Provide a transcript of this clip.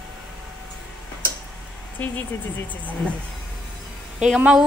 சீ சீ சீ சீ சீ சீ. எங்கள் அம்மா.